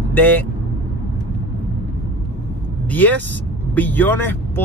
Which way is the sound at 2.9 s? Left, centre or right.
Centre.